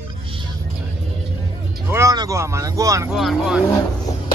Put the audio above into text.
Hold on, go on, man. Go on, go on, go on.